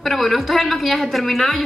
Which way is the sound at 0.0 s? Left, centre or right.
Centre.